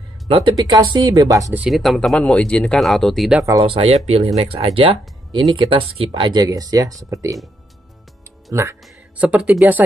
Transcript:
Notifikasi bebas di sini teman-teman mau izinkan atau tidak. Kalau saya pilih next aja, ini kita skip aja guys ya, seperti ini. Nah, seperti biasa.